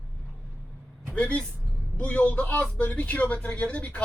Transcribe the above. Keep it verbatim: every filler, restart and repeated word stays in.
Ve biz bu yolda az böyle bir kilometre geride bir